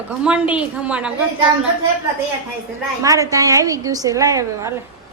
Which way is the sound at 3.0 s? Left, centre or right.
Centre.